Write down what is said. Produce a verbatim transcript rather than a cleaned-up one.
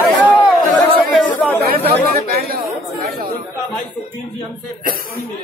भाई सुखबीर जी हमसे।